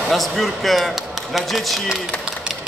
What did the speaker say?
Na zbiórkę dla dzieci.